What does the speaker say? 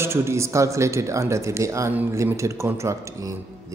Altitude is calculated under the unlimited contract in